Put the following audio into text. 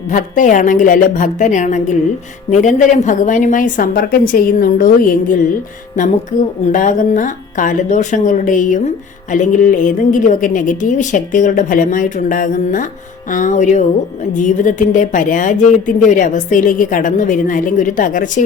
ഭക്തയാണെങ്കിൽ അല്ലെ ഭക്തനാണെങ്കിൽ നിരന്തരം ഭഗവാനുമായി സമ്പർക്കം ചെയ്യുന്നുണ്ടോ എങ്കിൽ നമുക്ക് ഉണ്ടാകുന്ന കാലദോഷങ്ങളുടെയും അല്ലെങ്കിൽ ഏതെങ്കിലുമൊക്കെ നെഗറ്റീവ് ശക്തികളുടെ ഫലമായിട്ടുണ്ടാകുന്ന ആ ഒരു ജീവിതത്തിന്റെ പരാജയത്തിന്റെ ഒരു അവസ്ഥയിലേക്ക് കടന്നു വരുന്ന അല്ലെങ്കിൽ ഒരു തകർച്ച.